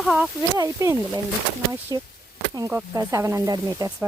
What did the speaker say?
Half way అయిపోయిందిలేండి, no issue. ఇంకొక 700 metres.